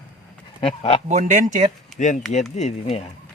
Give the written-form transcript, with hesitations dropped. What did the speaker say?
บนเด่น7 เรียนเกียรติที่เนี่ย